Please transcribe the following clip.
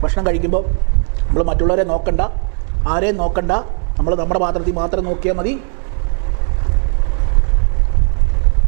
ഭക്ഷണം കഴിക്കുമ്പോൾ നമ്മൾ മറ്റുള്ളവരെ നോക്കണ്ട, ആരെയും നോക്കണ്ട, നമ്മൾ നമ്മുടെ പാത്രത്തിൽ മാത്രം നോക്കിയാൽ മതി.